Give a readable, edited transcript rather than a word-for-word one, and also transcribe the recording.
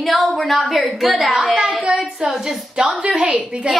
No, we're not very good at it. Not that good, so just don't do hate because